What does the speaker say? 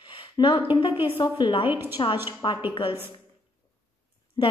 Now in the case of light charged particles,